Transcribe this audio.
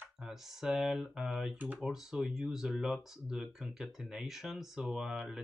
cell. You also use a lot the concatenation. So